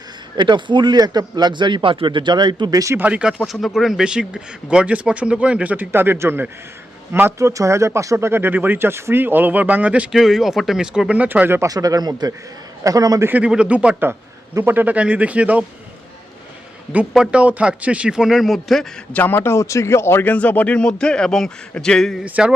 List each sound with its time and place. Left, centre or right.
0.5 s a man's voice: right
3.0 s speech: centre
3.2 s speech: centre
5.7 s speech: right
7.3 s speech: right; by 10.1 s centre
10.1 s speech: centre
11.3 s speech: right
11.6 s speech: right
13.5 s speech: centre
14.6 s speech: right
17.3 s speech: centre
19.1 s speech: left
20.2 s speech: left; by 22.2 s centre
22.2 s speech: centre